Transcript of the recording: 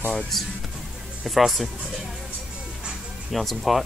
Pods. Hey Frosty. You want some pot?